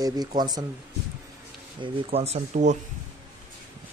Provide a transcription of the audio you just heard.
Evicon Suntour.